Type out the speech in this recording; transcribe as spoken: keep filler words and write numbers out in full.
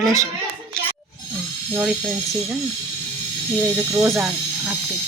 ನೋಡಿ ಫ್ರೆಂಡ್ಸ್, ಈಗ ಈಗ ಇದಕ್ಕೆ ರೋಸ್ ಹಾಕ್ಬೇಕು.